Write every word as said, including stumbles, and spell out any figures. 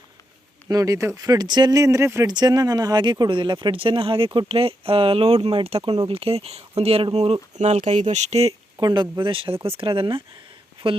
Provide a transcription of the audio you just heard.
ನೋಡಿ, ಇದು ಫ್ರಿಡ್ಜಲ್ಲಿ ಅಂದರೆ ಫ್ರಿಡ್ಜನ್ನು ನಾನು ಹಾಗೆ ಕೊಡೋದಿಲ್ಲ. ಫ್ರಿಡ್ಜನ್ನು ಹಾಗೆ ಕೊಟ್ಟರೆ ಲೋಡ್ ಮಾಡಿ ತಗೊಂಡು ಹೋಗಲಿಕ್ಕೆ ಒಂದು ಎರಡು ಮೂರು ನಾಲ್ಕೈದು ಅಷ್ಟೇ ಕೊಂಡೋಗ್ಬೋದು ಅಷ್ಟೇ. ಅದಕ್ಕೋಸ್ಕರ ಅದನ್ನು ಫುಲ್.